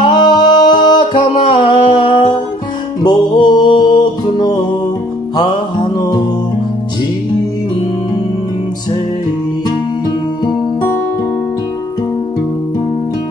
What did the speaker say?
かな僕の母の人生。